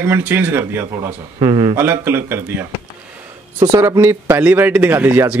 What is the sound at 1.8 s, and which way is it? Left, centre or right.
Speech, right.